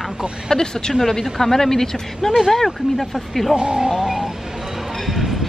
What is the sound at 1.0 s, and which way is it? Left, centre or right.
Speech, centre.